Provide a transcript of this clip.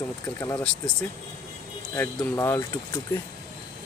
চমৎকার কালার আসতেছে, একদম লাল টুকটুকে।